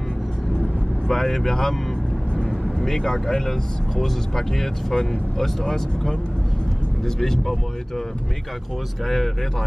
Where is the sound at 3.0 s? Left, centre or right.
Centre.